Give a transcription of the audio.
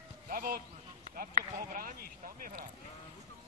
Davod, Davčo, koho bráníš? Tam je hráč.